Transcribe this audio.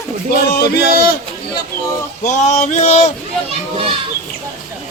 സ്വാമിയേ, സ്വാമിയേ.